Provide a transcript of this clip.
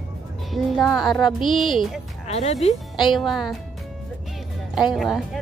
لا، عربي. عربي؟ أيوة. أيوة.